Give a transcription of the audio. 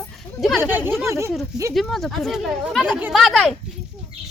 दे माझं, दे माझं पेरू, दे माझं पेरू. माझा आहे.